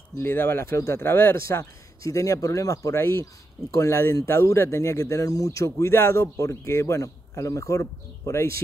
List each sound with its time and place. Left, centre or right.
0.2 s speech: left